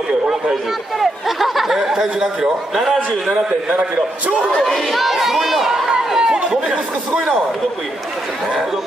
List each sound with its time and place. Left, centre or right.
0.3 s a man's voice: centre
4.5 s speech: left
4.9 s crowd: centre
5.9 s run: right